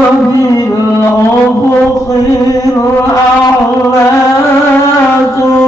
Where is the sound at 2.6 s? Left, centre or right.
Left.